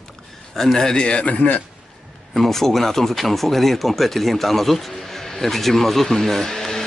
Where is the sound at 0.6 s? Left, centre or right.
Centre.